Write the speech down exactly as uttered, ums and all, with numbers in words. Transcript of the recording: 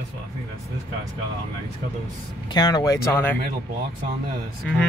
That's what I think that's this guy's got on there. He's got those counterweights on there. Metal blocks on there. That's mm-hmm.